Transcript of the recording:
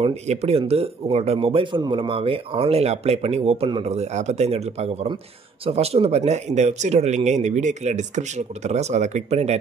எப்படி வந்து உங்களோட மொபைல் ஃபோன் மூலமாகவே ஆன்லைனில் அப்ளை பண்ணி ஓப்பன் பண்ணுறது, அதை பற்றி இந்த இடத்துல பார்க்க போகிறோம். ஸோ ஃபஸ்ட்டு வந்து பார்த்தீங்கன்னா இந்த வெப்சைட்டோட லிங்கை இந்த வீடியோ கீழே டிஸ்கிரிப்ஷனில் கொடுத்துட்றேன். ஸோ அதை கிளிக் பண்ணி.